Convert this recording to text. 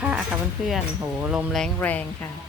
ผ้าค่ะเพื่อนๆโหลมแรงแรงค่ะ